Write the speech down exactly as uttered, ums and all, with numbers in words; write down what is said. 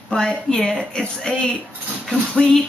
But yeah, it's a complete